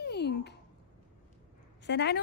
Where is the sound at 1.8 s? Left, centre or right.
Left.